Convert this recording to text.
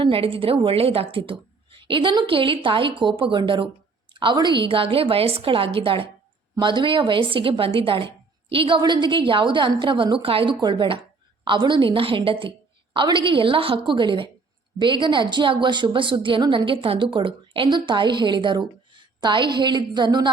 ನಡೆದಿದ್ರೆ ಒಳ್ಳೆಯದಾಗ್ತಿತ್ತು. ಇದನ್ನು ಕೇಳಿ ತಾಯಿ ಕೋಪಗೊಂಡರು. ಅವಳು ಈಗಾಗಲೇ ವಯಸ್ಕಳಾಗಿದ್ದಾಳೆ, ಮದುವೆಯ ವಯಸ್ಸಿಗೆ ಬಂದಿದ್ದಾಳೆ. ಈಗ ಅವಳೊಂದಿಗೆ ಯಾವುದೇ ಅಂತರವನ್ನು ಕಾಯ್ದುಕೊಳ್ಬೇಡ. ಅವಳು ನಿನ್ನ ಹೆಂಡತಿ, ಅವಳಿಗೆ ಎಲ್ಲ ಹಕ್ಕುಗಳಿವೆ. ಬೇಗನೆ ಅಜ್ಜಿಯಾಗುವ ಶುಭ ಸುದ್ದಿಯನ್ನು ನನಗೆ ತಂದುಕೊಡು ಎಂದು ತಾಯಿ ಹೇಳಿದರು. ತಾಯಿ ಹೇಳಿದ್ದನ್ನು.